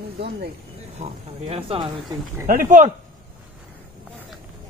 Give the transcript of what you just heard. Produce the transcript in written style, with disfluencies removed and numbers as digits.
34.